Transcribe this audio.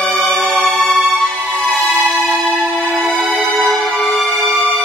(no speech)